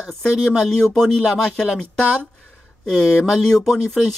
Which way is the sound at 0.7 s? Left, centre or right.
Centre.